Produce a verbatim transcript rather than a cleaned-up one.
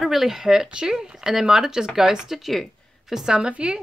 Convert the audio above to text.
Really hurt you, and they might have just ghosted you. For some of you.